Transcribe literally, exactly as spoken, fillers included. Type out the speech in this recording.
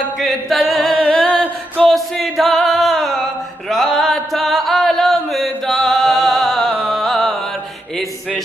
मक्तल को सीधा रहा था अलमदार। इस।